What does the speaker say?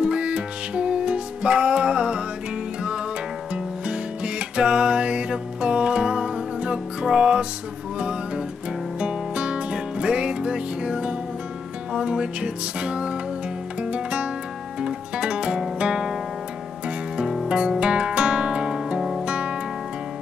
Which his body hung. He died upon a cross of wood, yet made the hill on which it stood.